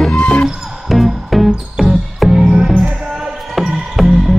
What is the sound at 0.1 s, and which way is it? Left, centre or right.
Music, left.